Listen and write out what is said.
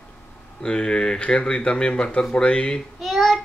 Henry también va a estar por ahí.